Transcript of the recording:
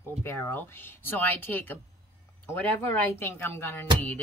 Barrel. So I take whatever I think I'm going to need.